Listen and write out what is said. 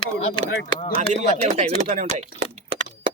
ఆ దీపం అట్లే ఉంటాయి, వెలుగుతూనే ఉంటాయి.